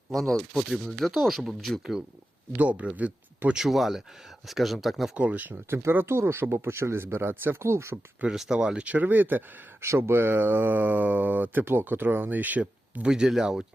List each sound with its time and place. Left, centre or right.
0.1 s speech: centre
1.8 s speech: centre
2.6 s speech: right
3.5 s speech: centre
5.1 s speech: right
5.6 s speech: right
7.6 s speech: right
8.3 s speech: centre; by 9.6 s right
9.8 s speech: right
11.6 s speech: right
13.1 s speech: centre